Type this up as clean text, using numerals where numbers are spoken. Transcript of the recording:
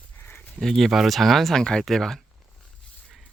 여기 바로 장안산 갈대밭.